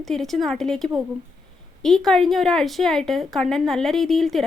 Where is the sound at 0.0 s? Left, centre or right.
Centre.